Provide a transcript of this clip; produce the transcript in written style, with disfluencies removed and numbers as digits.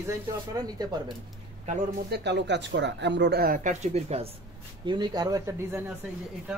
ডিজাইনটাও আপনারা নিতে পারবেন। কালোর মধ্যে কালো কাজ করা, কারচুপির কাজ। ইউনিক আরো একটা ডিজাইন আছে, এই যে এটা।